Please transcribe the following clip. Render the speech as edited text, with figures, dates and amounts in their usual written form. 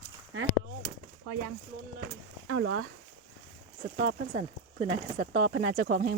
ฮะ พอยัง ล้นแล้วนี่ เอาเหรอ สตอเพิ่นสั่นเพิ่นนะสตอพนาเจ้าของแห่ง